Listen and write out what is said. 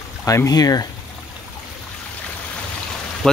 I'm here.